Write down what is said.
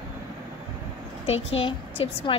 देखिए चिप्स हमारे।